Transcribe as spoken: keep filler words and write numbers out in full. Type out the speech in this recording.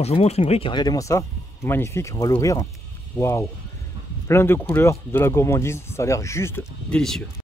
Je vous montre une brique, regardez-moi ça, magnifique, on va l'ouvrir. Waouh, plein de couleurs, de la gourmandise, ça a l'air juste délicieux.